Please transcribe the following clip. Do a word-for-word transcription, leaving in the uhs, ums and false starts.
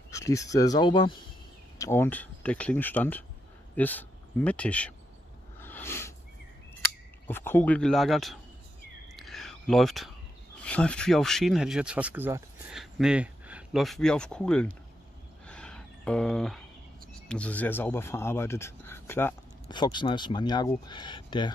Schließt sehr sauber und der Klingenstand ist mittig. Auf Kugel gelagert. Läuft, läuft wie auf Schienen, hätte ich jetzt fast gesagt. Nee, läuft wie auf Kugeln. Äh, also sehr sauber verarbeitet. Klar, Fox Knives Maniago, der